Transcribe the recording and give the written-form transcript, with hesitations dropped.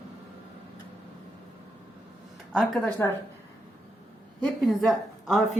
Arkadaşlar, hepinize afiyet.